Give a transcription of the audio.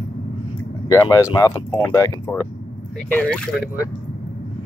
Grab him by his mouth and pull him back and forth. I can't reach him anymore.